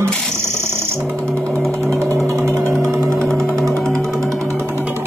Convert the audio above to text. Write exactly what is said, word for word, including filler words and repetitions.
(no speech)